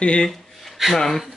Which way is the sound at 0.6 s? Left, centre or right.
Centre.